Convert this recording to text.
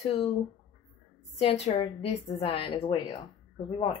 To center this design as well, because we want